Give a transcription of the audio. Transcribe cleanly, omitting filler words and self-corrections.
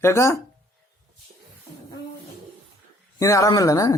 ಯಾಕ, ನೀನು ಆರಾಮಿಲ್ಲನ?